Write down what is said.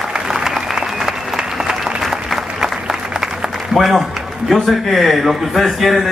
Bueno, yo sé que lo que ustedes quieren